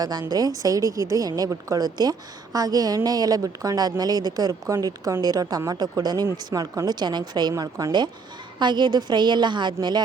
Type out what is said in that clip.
ಅಂದರೆ ಸೈಡಿಗೆ ಇದು ಎಣ್ಣೆ ಬಿಟ್ಕೊಳ್ಳುತ್ತೆ. ಹಾಗೆ ಎಣ್ಣೆ ಎಲ್ಲ ಬಿಟ್ಕೊಂಡಾದ್ಮೇಲೆ ಇದಕ್ಕೆ ರುಬ್ಕೊಂಡು ಇಟ್ಕೊಂಡಿರೋ ಟೊಮೊಟೊ ಕೂಡ ಮಿಕ್ಸ್ ಮಾಡಿಕೊಂಡು ಚೆನ್ನಾಗಿ ಫ್ರೈ ಮಾಡಿಕೊಂಡೆ. ಹಾಗೆ ಇದು ಫ್ರೈ ಎಲ್ಲ ಆದಮೇಲೆ.